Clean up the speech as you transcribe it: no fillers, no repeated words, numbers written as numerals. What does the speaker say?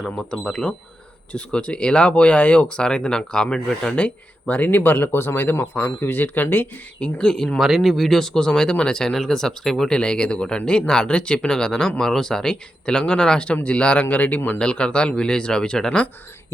మొత్తం బర్రెలు చూసుకోవచ్చు. ఎలా పోయాయో ఒకసారి అయితే నాకు కామెంట్ పెట్టండి. మరిన్ని బర్రెల కోసం అయితే మా ఫామ్కి విజిట్ కండి. ఇంకా మరిన్ని వీడియోస్ కోసం అయితే మన ఛానల్కి సబ్స్క్రైబ్ కొట్టి లైక్ అయితే కొట్టండి. నా అడ్రస్ చెప్పిన కదనా మరోసారి, తెలంగాణ రాష్ట్రం, జిల్లా రంగారెడ్డి, మండల్ కడ్తాల్, విలేజ్ రవిచడన.